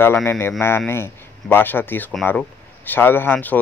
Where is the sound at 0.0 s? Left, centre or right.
Left.